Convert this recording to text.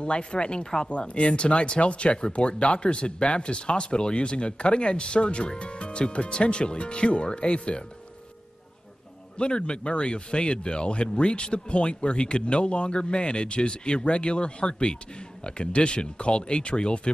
Life-threatening problems. In tonight's Health Check report, doctors at Baptist Hospital are using a cutting-edge surgery to potentially cure AFib. Leonard McMurray of Fayetteville had reached the point where he could no longer manage his irregular heartbeat, a condition called atrial fibrillation.